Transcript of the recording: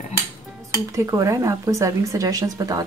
Soup thick हो रहा है, मैं आपको सर्विंग सजेशंस बता।